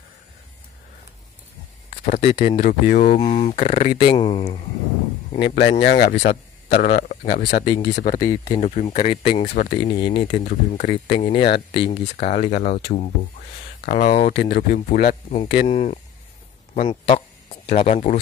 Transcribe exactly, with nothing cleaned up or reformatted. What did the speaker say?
Seperti Dendrobium keriting. Ini plannya nggak bisa ter nggak bisa tinggi seperti Dendrobium keriting seperti ini. Ini Dendrobium keriting ini ya tinggi sekali kalau jumbo. Kalau Dendrobium bulat mungkin mentok delapan puluh.